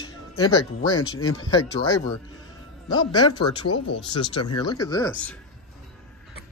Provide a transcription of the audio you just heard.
Impact wrench and impact driver. Not bad for a 12-volt system here. Look at this.